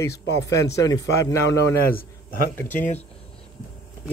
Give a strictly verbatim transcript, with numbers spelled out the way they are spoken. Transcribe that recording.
Baseball Fan seventy-five, now known as The Hunt Continues.